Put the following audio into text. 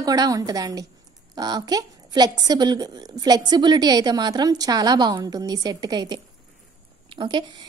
కూడా ఉంటుందండి. Okay, flexibility అయితే మాత్రం చాలా బాగుంటుంది ఈ సెట్కి అయితే. ఓకే.